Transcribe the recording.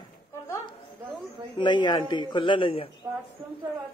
कर दो। नहीं आंटी, खुला नहीं है।